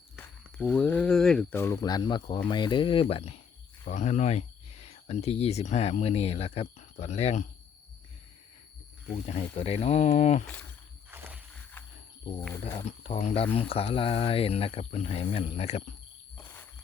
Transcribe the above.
ปู่เอ้ยลูกเต่าลูกหลานมาขอไม่เด้อบัดนี้ขอให้น้อย วันที่25มื้อนี้ล่ะครับ ตอนแรง ปู่จะให้ตัวใดเนาะ ปู่ดำทองดำขาลายนะครับเป็นไหแม่นนะครับ